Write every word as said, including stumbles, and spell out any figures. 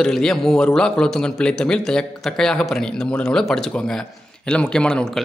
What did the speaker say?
எழுதிய மூவர் உலா, குலோத்துங்கன் பிள்ளைத்தமிழ், தய தக்கயாக பரணி, இந்த மூணு நூலை படிச்சுக்கோங்க. எல்லாம் முக்கியமான நூல்கள்.